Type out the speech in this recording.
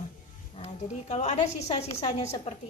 Nah, jadi kalau ada sisa-sisanya seperti